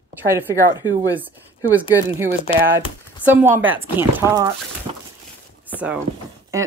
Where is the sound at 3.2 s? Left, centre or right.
Centre.